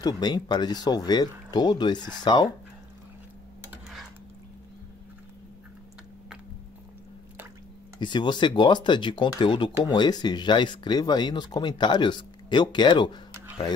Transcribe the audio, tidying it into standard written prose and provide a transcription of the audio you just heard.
Muito bem para dissolver todo esse sal. E se você gosta de conteúdo como esse, já escreva aí nos comentários. Eu quero, para